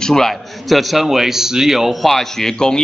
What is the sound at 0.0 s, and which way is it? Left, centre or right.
A man's voice, centre.